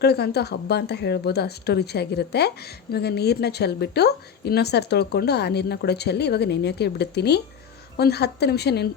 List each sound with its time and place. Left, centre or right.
0.0 s a woman's voice: left